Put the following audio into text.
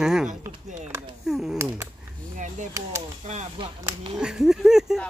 Ngă đe pô kra bruă anai hĭ. Ta